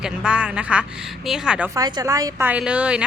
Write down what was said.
กันบ้างนะคะ นี่ค่ะเดี๋ยวฝ้ายจะไล่ไปเลยนะ